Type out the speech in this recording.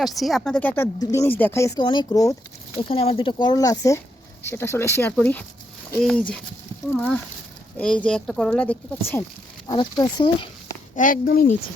আসছি আপনাদেরকে একটা জিনিস দেখাই। আজকে অনেক রোদ, এখানে আমার দুটো করলা আছে, সেটা আসলে শেয়ার করি। এই যে, ও মা, এই যে একটা করলা দেখতে পাচ্ছেন, আর একটা আছে একদমই নিচে।